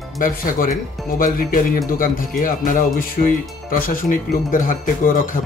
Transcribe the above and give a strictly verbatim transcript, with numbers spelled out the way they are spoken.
ব্যবসা করেন, মোবাইল রিপেয়ারিংয়ের দোকান থাকে, আপনারা অবশ্যই প্রশাসনিক লোকদের হাত থেকেও রক্ষা।